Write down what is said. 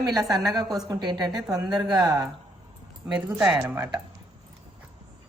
ఇలా సన్నగా కోసుకుంటే ఏంటంటే తొందరగా మెదుగుతాయి అన్నమాట.